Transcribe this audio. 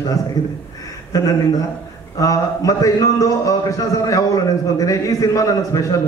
Loss ಆಗಿದೆ ನನ್ನಿಂದ. ಮತ್ತೆ ಇನ್ನೊಂದು, ಕೃಷ್ಣ ಸರ್ ಯಾವಾಗಲೂ ನೆನೆಸ್ಕೊಂತೀನಿ. ಈ ಸಿನಿಮಾ ನನಗೆ ಸ್ಪೆಷಲ್.